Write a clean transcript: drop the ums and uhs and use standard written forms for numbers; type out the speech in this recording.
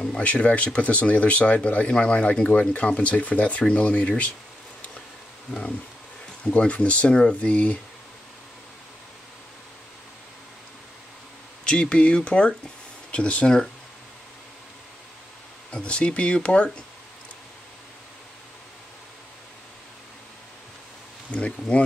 I should have actually put this on the other side, but in my mind I can go ahead and compensate for that 3 millimeters. I'm going from the center of the GPU port to the center of the CPU port. I'm going to make one